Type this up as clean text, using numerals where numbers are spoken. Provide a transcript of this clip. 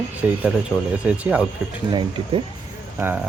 সেইটাতে চলে এসেছি আউট 1590-তে।